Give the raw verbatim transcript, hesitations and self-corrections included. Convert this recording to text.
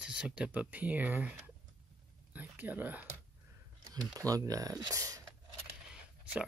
It's hooked up up here. I gotta unplug that. Sorry.